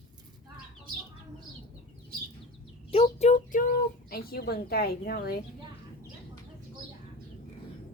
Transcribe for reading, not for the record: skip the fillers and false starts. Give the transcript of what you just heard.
จุ๊กจุ๊กจุ๊กไอคิวเบิ่งไก่พี่น้องเอ้ย